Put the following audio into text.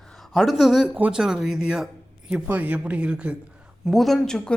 அடுத்தது கோச்சார ரீதியாக இப்போ எப்படி இருக்குது? புதன் சுக்கிரன்.